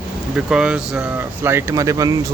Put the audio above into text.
Because फ्लाईटमध्ये पण.